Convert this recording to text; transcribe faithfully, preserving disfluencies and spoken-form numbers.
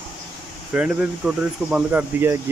Front पे भी total इसको बंद कर दिया है।